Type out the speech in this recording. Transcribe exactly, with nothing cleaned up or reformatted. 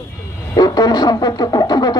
এই তেল সম্পদকে কুক্ষিগত।